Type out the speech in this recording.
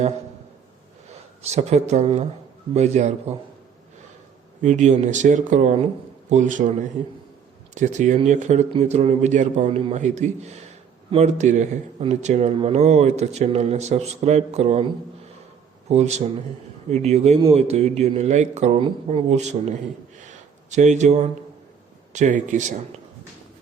સફેદ તલના બજાર ભાવ. વિડીયોને શેર કરવાનું ભૂલશો નહીં, જેથી અન્ય ખેડૂત મિત્રોને બજાર ભાવની માહિતી મળતી રહે. અને ચેનલમાં નવા હોય તો ચેનલને સબસ્ક્રાઈબ કરવાનું ભૂલશો નહીં. વિડીયો ગમ્યો હોય તો વિડીયોને લાઈક કરવાનું પણ ભૂલશો નહીં. જય જવાન, જય કિસાન.